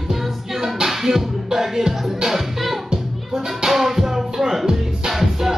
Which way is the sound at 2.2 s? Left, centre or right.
Centre.